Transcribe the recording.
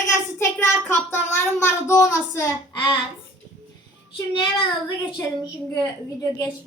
Gelsin tekrar kaptanların Maradona'sı. Evet. Şimdi hemen hızlı geçelim çünkü video geç.